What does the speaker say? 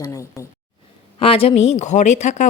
জানাই। আজ আমি ঘরে থাকা